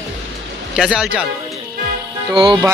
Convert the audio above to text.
कैसे हाल चाल? तो भाई।